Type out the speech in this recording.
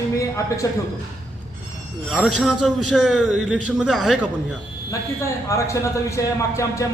मी अपेक्षा ठेवतो. आरक्षणाचा विषय इलेक्शनमध्ये आहे का पण या? नक्कीच आहे. आरक्षणाचा विषय आहे. मागच्या आमच्या.